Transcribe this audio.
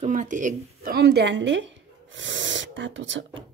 माथि एकदम ध्यानले, तातो छ।